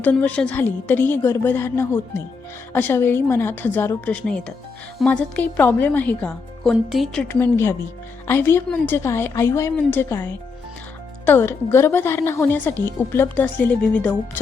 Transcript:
2 वर्ष झाली तरीही गर्भधारणा होत नाही. अशा वेळी मनात हजारो प्रश्न येतात. माझ्यात काही प्रॉब्लेम आहे का? कोणती ट्रीटमेंट घ्यावी? IVF म्हणजे काय? IUI म्हणजे काय? तर गर्भधारणा होण्यासाठी उपलब्ध असलेले विविध उपचार.